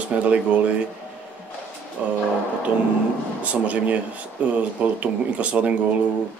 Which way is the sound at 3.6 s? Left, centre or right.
Right.